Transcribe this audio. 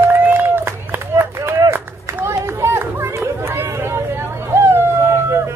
Boy, is that pretty?